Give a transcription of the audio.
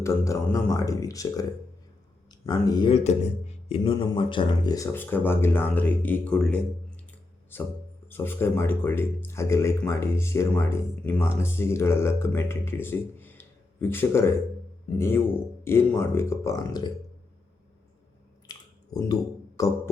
ತಂತ್ರವನ್ನು ಮಾಡಿ ವೀಕ್ಷಕರೇ. ನಾನು ಹೇಳ್ತೇನೆ, ಇನ್ನೂ ನಮ್ಮ ಚಾನಲ್ಗೆ ಸಬ್ಸ್ಕ್ರೈಬ್ ಆಗಿಲ್ಲ ಅಂದರೆ ಈ ಕೂಡಲೇ ಸಬ್ಸ್ಕ್ರೈಬ್ ಮಾಡಿಕೊಳ್ಳಿ. ಹಾಗೆ ಲೈಕ್ ಮಾಡಿ, ಶೇರ್ ಮಾಡಿ, ನಿಮ್ಮ ಅನಿಸಿಕೆಗಳೆಲ್ಲ ಕಮೆಂಟ್ ತಿಳಿಸಿ. ವೀಕ್ಷಕರೇ, ನೀವು ಏನು ಮಾಡಬೇಕಪ್ಪ ಅಂದರೆ ಒಂದು ಕಪ್ಪು.